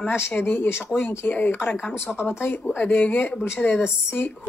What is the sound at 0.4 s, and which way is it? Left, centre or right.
Speech, left.